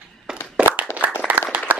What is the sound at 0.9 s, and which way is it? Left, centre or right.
Clapping, left.